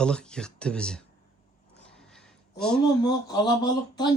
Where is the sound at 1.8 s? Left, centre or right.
Centre.